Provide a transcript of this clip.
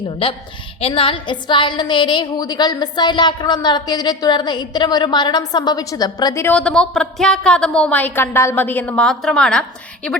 എന്നാൽ ഇസ്രായേലിന് നേരെ ഹൂതികൾ മിസൈൽ ആക്രമണം നടത്തിയതിനെ തുടർന്ന് ഇത്തരമൊരു മരണം സംഭവിച്ചത് പ്രതിരോധമോ പ്രത്യാഘാതമോമായി കണ്ടാൽ മതി എന്ന് മാത്രമാണ് ഇവിടെ.